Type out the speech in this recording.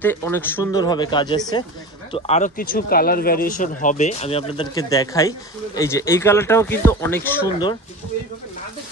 অনেক সুন্দরভাবে কাজ আছে। তো আরো কিছু কালার ভ্যারিয়েশন হবে, আমি আপনাদেরকে দেখাই। এই যে এই কালারটাও কিন্তু অনেক সুন্দর।